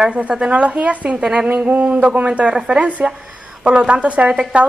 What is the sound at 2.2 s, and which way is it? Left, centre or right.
A woman's voice, right.